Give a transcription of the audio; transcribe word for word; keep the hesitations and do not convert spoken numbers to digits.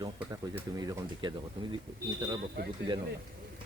এরকম কথা কইছে, তুমি এরকম দেখিয়া দেখো, তুমি তুমি তার বক্তব্য তুলিয়া নাও না।